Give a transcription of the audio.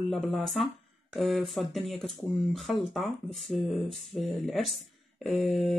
بلاصة. فالدنيا كتكون مخلطه في العرس.